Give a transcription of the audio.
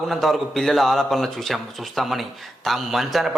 ఉన్నంత వరకు పిల్లల ఆలాపనలు చూస్తామని, తాము మంచాన.